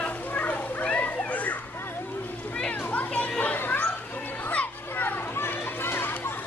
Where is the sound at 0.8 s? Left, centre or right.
Left.